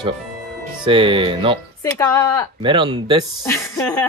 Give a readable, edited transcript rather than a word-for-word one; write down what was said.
せーの。スイカ。メロンです。